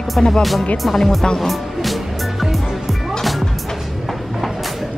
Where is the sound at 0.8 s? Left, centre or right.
Centre.